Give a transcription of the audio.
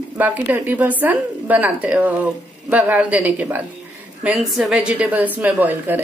बाकी 30% बनाते बघार देने के बाद, मीन्स वेजिटेबल्स में बॉईल करें।